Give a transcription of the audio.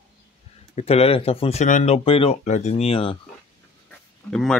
Esta heladera está funcionando, pero la tenía en marcha.